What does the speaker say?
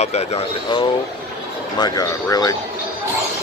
That, Dante. Oh my God, really?